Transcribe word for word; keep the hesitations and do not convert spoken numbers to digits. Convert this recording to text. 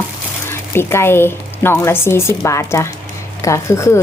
ปีกไก่น่องละสี่สิบบาทจ้ะ ก็คือคือ